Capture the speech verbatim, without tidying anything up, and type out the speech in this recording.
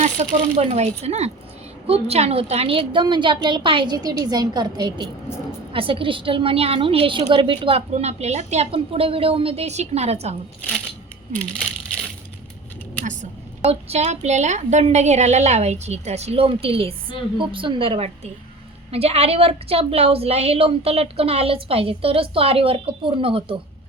असं करून बनवायचं ना, खूप छान होतं आणि एकदम म्हणजे आपल्याला पाहिजे ती डिझाईन करता येते. असं क्रिस्टल मणी आणून हे शुगर बीट वापरून आपल्याला ते आपण पुढे व्हिडिओमध्ये शिकणारच आहोत. हम्म. असं ब्लाऊजच्या आपल्याला दंड घेराला लावायची इथं अशी लोमती लेस, हम्म. खूप सुंदर वाटते. म्हणजे आरीवर्कच्या ब्लाऊजला हे लोमतं लटकन आलंच पाहिजे, तरच तो आरीवर्क पूर्ण होतो.